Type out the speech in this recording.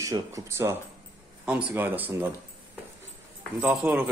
İşıq, kupça, hamısı qaydasındadır. İndi daxil oluruq.